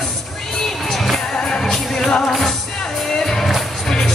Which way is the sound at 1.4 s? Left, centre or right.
Centre.